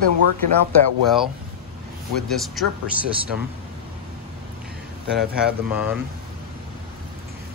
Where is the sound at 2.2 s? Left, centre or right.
Centre.